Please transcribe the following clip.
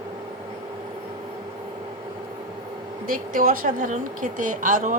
দেখতে অসাধারণ, খেতে আরও।